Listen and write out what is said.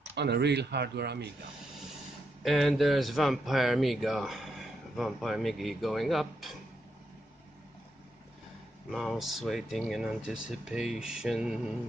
On a real hardware Amiga. And there's Vampire Amiga, Vampire Miggy going up. Mouse waiting in anticipation.